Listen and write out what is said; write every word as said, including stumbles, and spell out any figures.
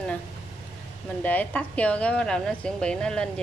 Nè, mình để tắt vô cái bắt đầu nó chuẩn bị nó lên.